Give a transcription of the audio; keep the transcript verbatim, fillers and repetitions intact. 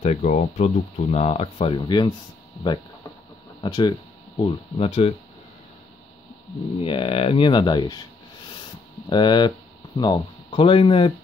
Tego produktu na akwarium, więc weg. Znaczy ul, znaczy nie, nie nadaje się. E, no, kolejny.